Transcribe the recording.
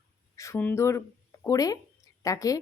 সুন্দর করে তাকে।